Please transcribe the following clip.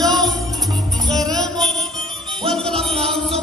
Queremos fuerte el aplauso.